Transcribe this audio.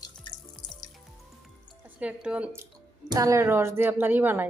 আজকে একটু তালের রস দিয়ে আপনার বানাই।